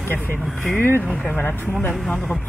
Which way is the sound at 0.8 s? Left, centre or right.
Left.